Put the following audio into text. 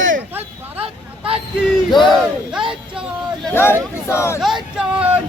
Bharat మాతా key జై! జై జవాన్, జై కిసాన్, జై జవాన్.